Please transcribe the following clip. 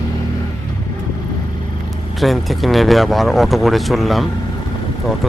Train থেকে নেমে আবার অটো করে চললাম। তো অটো।